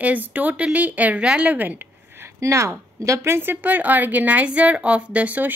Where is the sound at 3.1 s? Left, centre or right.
Right.